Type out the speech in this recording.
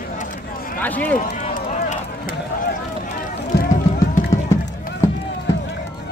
Kashi.